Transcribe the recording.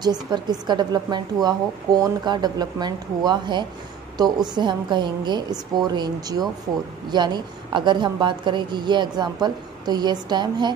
जिस पर किसका डेवलपमेंट हुआ हो, कोन का डेवलपमेंट हुआ है, तो उससे हम कहेंगे स्पोरेंजियोफोर। यानी अगर हम बात करें कि ये एग्जाम्पल, तो ये स्टेम है।